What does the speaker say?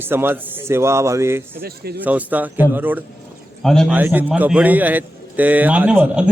समाज सेवा भावी संस्था, केळवा रोड आयोजित कबड्डी आहेत ते. मान्यवर.